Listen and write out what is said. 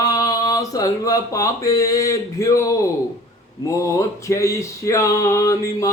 సర్వ పాపేభ్యో మోక్షయిష్యామి.